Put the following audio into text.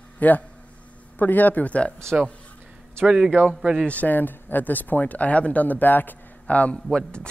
Yeah, pretty happy with that. So it's ready to go, ready to sand at this point. I haven't done the back. What